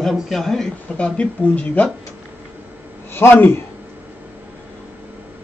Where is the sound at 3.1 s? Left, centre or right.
Left.